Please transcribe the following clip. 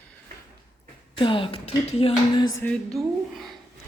Так, тут я не зайду.